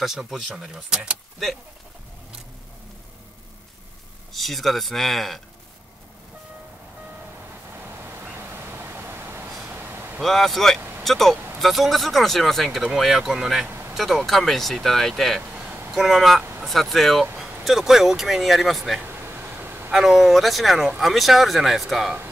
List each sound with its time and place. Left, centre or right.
0.0 s speech: centre
0.7 s speech: centre
4.3 s speech: centre
7.8 s a sound: right
10.2 s speech: centre
10.8 s vehicle: right
11.1 s speech: centre
13.7 s a sound: right
13.9 s speech: centre
15.5 s a sound: right
15.9 s speech: centre
19.0 s a sound: right
19.9 s speech: centre